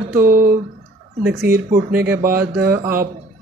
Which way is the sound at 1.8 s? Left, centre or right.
Centre.